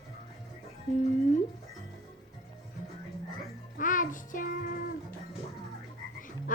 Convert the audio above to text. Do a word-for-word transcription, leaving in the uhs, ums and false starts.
Hı? Ha, düşeceğim.